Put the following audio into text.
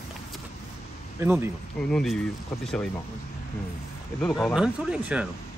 え、飲んでいいの？うん、飲んでいいよ。買ってきたから今。うん。え、喉乾かない？何トレーニングしないの？